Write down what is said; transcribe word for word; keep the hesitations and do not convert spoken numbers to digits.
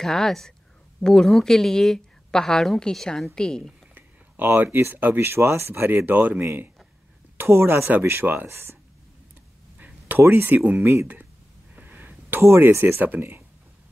घास, बूढ़ों के लिए पहाड़ों की शांति। और इस अविश्वास भरे दौर में थोड़ा सा विश्वास, थोड़ी सी उम्मीद, थोड़े से सपने।